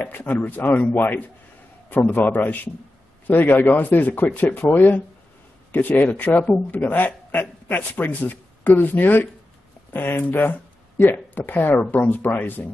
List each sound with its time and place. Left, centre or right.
0.0 s speech: left